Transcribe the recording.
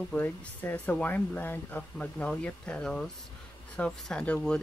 It says a warm blend of magnolia petals, soft sandalwood,